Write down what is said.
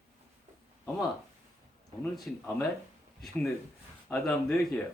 Ama onun için amel, şimdi adam diyor ki